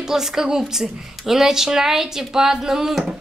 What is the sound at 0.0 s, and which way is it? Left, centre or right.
A woman's voice, centre.